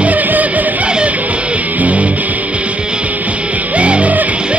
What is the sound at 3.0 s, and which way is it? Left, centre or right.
Music, right.